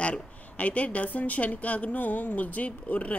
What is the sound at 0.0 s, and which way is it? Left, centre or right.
Speech, left.